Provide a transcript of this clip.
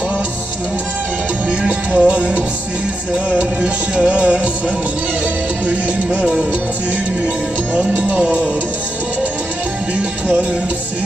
Bir kalp size düşersen kıymetimi anlarsın. Bir kalp.